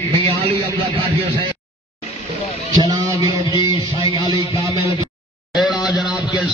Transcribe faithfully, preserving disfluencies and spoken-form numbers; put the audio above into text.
मियां अली अफजल काठिया से चला ग्रुप जी साईं अली कामिल घोड़ा जनाब के।